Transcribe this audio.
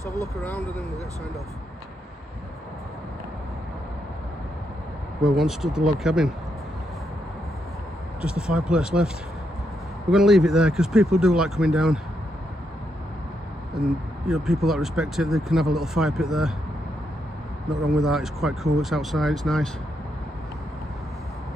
Let's have a look around and then we'll get signed off. Where once stood the log cabin. Just the fireplace left. We're going to leave it there because people do like coming down, and you know, people that respect it, they can have a little fire pit there. Not wrong with that. It's quite cool. It's outside. It's nice.